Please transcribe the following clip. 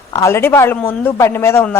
Already వాళ్ళు ముందు బండి మీద ఉన్నారు.